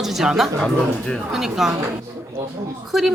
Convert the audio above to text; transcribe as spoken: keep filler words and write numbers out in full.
주지 않아? 안 넣어주지. 그니까. 크림.